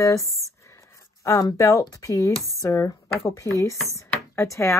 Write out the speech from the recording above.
This belt piece or buckle piece attached.